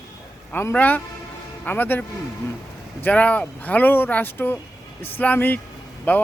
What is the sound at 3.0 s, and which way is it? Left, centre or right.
Speech, centre.